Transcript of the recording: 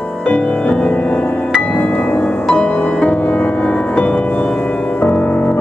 (no speech)